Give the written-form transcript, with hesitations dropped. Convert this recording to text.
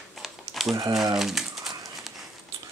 We have.